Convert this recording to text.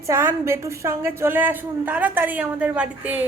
চান বেটুর সঙ্গে চলে আসুন তাড়াতাড়ি আমাদের বাড়িতে।